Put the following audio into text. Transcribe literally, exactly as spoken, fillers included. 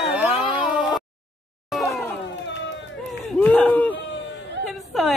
햄스터의.